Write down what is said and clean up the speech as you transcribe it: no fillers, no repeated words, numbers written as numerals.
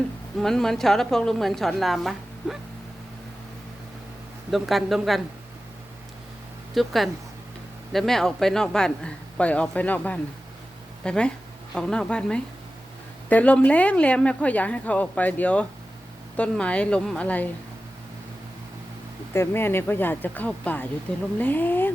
เหมือนชอระพงหรือเหมือนชอนรามปะ ดมกันดมกัน จุบกัน เดี๋ยวแม่ออกไปนอกบ้าน ปล่อยออกไปนอกบ้าน ไปไหมออกนอกบ้านไหม แต่ลมแรงแรงแม่ค่อยอยากให้เขาออกไปเดี๋ยว ต้นไม้ล้มอะไร แต่แม่เนี่ยก็อยากจะเข้าป่าอยู่แต่ลมแรง